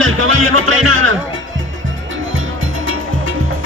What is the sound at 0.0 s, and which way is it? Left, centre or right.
Music, right.